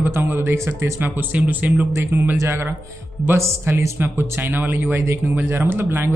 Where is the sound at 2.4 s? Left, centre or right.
Right.